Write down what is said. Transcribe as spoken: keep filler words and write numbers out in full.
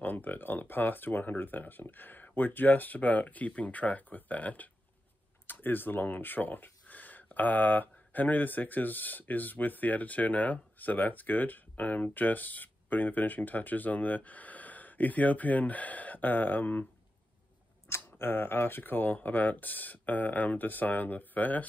On the on the path to one hundred thousand. We're just about keeping track with that, is the long and short. Uh, Henry the Sixth is, is with the editor now, so that's good. I'm just putting the finishing touches on the Ethiopian um, uh, article about uh, Amda Seyon the First.